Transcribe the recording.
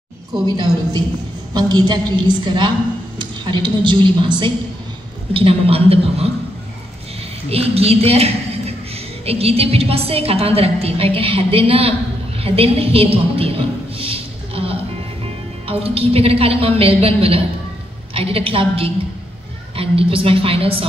Covid අවුරුද්දේ මං ගීතයක් රිලීස් කරා හරියටම ජූලි මාසේ. ඒකේ නම මන්දපමා. ඒ ගීතය පිටිපස්සේ කතන්දරයක් තියෙනවා. ඒක හැදෙන්න හේතුවක් තියෙනවා. අවුරුදු කිහිපයකට කලින් මම මෙල්බන් වල I did a club gig and it was my final song.